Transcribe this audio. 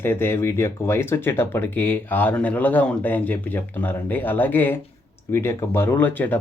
అయితే వీటి యొక్క వయసు వచ్చేటప్పటికి 6 నెలలుగా ఉంటాయని చెప్పి చెప్తున్నారండి. అలాగే వీటి యొక్క బరువులు వచ్చేటప్పటికి.